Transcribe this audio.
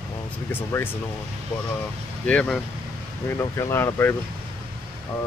So we get some racing on. But yeah, man, we in North Carolina, baby.